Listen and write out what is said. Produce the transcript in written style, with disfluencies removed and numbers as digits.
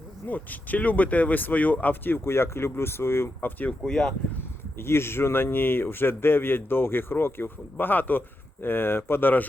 Ну, чи любите ви свою автівку, як люблю свою автівку я? Їжджу на ній вже 9 довгих років. Багато подорожував.